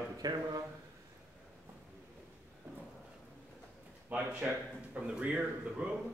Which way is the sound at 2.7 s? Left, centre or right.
Right.